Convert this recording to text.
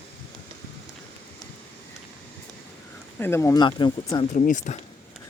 Ми йдемо в напрямку центру міста.